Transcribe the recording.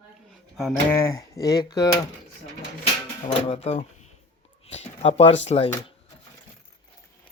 અને એક તમને બતાવું, આ પર્સ લાવ્યું.